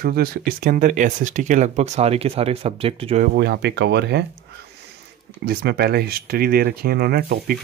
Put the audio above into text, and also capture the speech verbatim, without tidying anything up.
तो इसके अंदर S S T के लगभग सारे के सारे सब्जेक्ट जो है वो यहाँ पे कवर है, जिसमें पहले हिस्ट्री दे रखी है इन्होंने टॉपिक।